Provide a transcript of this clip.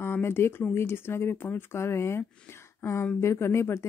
मैं देख लूँगी जिस तरह के भी कमेंट्स कर रहे हैं, बेर करने पड़ते हैं।